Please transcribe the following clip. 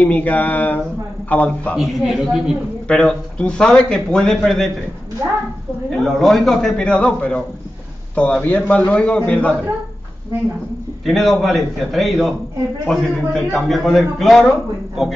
Química avanzada. Ingeniero químico. Pero tú sabes que puede perder 3. Lo lógico es que pierda 2, pero todavía es más lógico que pierda 3. Venga. Tiene dos valencias, 3 y 2. Pues si se intercambia con el cloro, porque